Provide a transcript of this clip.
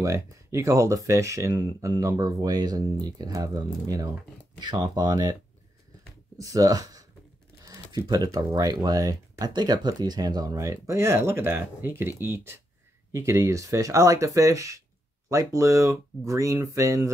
Anyway, you can hold the fish in a number of ways, and you can have them, you know, chomp on it. So, if you put it the right way. I think I put these hands on right. But yeah, look at that. He could eat. He could eat his fish. I like the fish. Light blue, green fins.